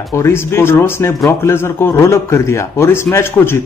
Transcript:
और इस बीच Cody Rhodes ने ब्रॉक लेसनर को रोल अप कर दिया और इस मैच को जीत।